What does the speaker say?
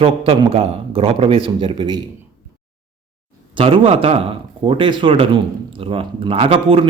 శాస్త్రోక్తముగా గృహప్రవేశం జరిపిరి. తరువాత కోటేశ్వరుడను నాగపూర్.